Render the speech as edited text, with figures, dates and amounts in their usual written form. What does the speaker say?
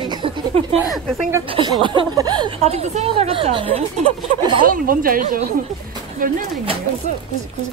생각하지 마. 아직도 20살 같지 않아요? 그 마음 뭔지 알죠? 몇 년생이에요?